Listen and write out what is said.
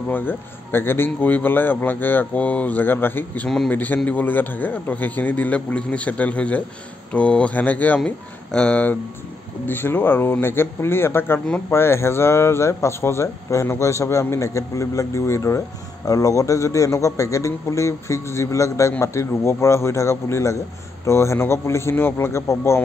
আপোনালোকে পেকেটিং কৰি পেলাই আপোনালোকে আকৌ জেগাত ৰাখি কিছুমান মেডিচিন দিবলগীয়া থাকে, তো সেইখিনি দিলে পুলিখিনি ছেটেল হৈ যায়। তো সেনেকৈ আমি দিছিলোঁ। আৰু নেকেট পুলি এটা কাৰ্টুনত প্ৰায় 1000 যায়, 500 যায়। তো সেনেকুৱা হিচাপে আমি নেকেট পুলিবিলাক দিওঁ এইদৰে। আৰু লগতে যদি এনেকুৱা পেকেটিং পুলি ফিক্স যিবিলাক ডাইৰেক্ট মাটিত ৰুব পৰা হৈ থকা পুলি লাগে, তো সেনেকুৱা পুলিখিনিও আপোনালোকে পাব।